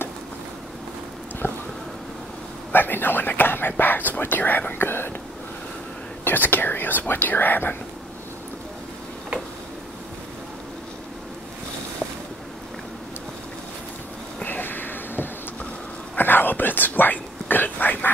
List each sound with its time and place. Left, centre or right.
1.4 s speech: left
2.7 s speech: left
6.2 s speech: left
14.4 s a sound: left
16.2 s whispering: left